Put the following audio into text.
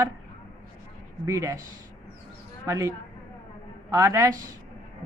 B dash, మళ్ళీ are dash.